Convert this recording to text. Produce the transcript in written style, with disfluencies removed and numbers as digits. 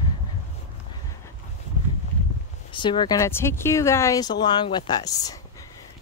So we're going to take you guys along with us.